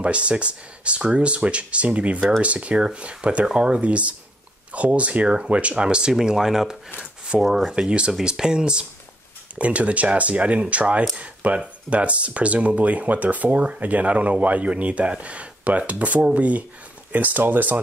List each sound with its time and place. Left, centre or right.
0.0 s speech: right
7.0 s a sound: centre
7.4 s speech: centre
7.7 s speech: centre; by 17.7 s right